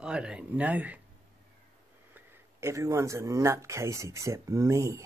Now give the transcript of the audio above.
I don't know. Everyone's a nutcase except me.